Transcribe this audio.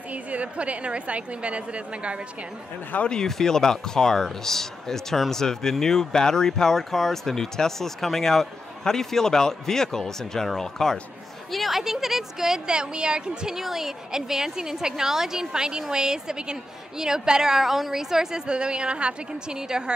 It's easier to put it in a recycling bin as it is in a garbage can. And how do you feel about cars in terms of the new battery-powered cars, the new Teslas coming out? How do you feel about vehicles in general, cars? You know, I think that it's good that we are continually advancing in technology and finding ways that we can, better our own resources so that we don't have to continue to hurt.